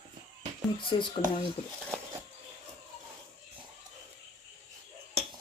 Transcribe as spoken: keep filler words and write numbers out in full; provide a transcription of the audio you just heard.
Mix చేసుకుందాం ఇప్పుడు.